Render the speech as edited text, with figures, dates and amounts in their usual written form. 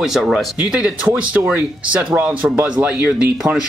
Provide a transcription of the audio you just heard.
Toys R Us. Do you think that Toy Story Seth Rollins from Buzz Lightyear, the Punisher